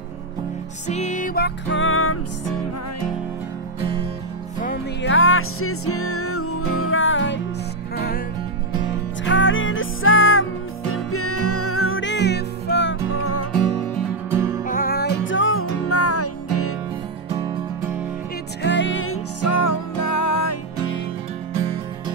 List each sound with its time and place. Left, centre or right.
0.8 s music: left
5.0 s music: left
9.2 s music: left
13.2 s music: left
14.3 s music: centre
14.6 s music: left
17.4 s music: centre
18.6 s music: left